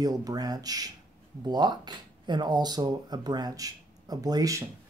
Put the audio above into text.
Branch block and also a branch ablation.